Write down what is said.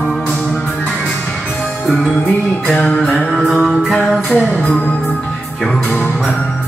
海からの風を今日は。